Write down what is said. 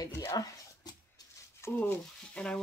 Idea. Ooh, and I